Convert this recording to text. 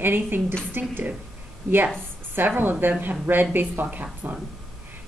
Anything distinctive? Yes, several of them had red baseball caps on.